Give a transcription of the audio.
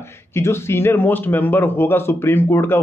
कि जो senior most member होगा सुप्रीम कोर्ट का।